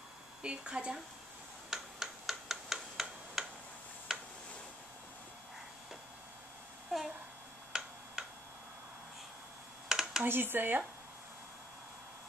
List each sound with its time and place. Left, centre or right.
0.4 s speech: right
1.7 s tick-tock: centre
6.9 s a sound: centre
9.8 s computer keyboard: centre
10.2 s speech: right